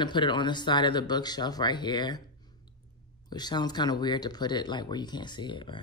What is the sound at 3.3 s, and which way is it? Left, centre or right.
Speech, centre.